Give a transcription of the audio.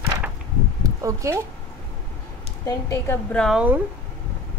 Okay, then take a brown.